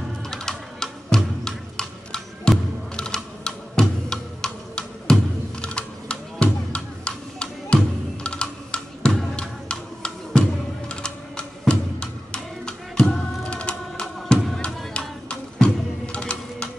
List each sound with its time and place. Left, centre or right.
0.3 s music: centre
3.0 s tick-tock: centre
5.6 s music: centre